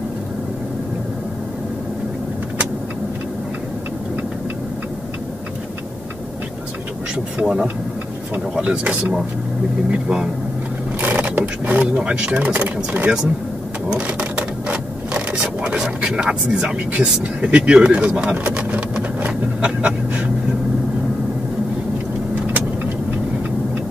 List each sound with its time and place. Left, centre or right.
7.3 s speech: centre
8.5 s speech: right
11.0 s a sound: right
11.9 s speech: right
14.0 s a sound: right
15.8 s speech: centre
19.6 s pant: right